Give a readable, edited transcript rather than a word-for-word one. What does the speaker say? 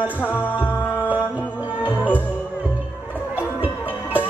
ช้าง